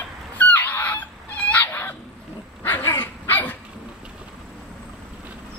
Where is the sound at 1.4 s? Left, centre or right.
Left.